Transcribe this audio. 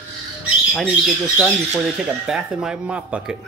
I need to get this done before they take a bath in my mop bucket.